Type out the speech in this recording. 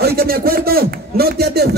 Hoy que me acuerdo, no te has.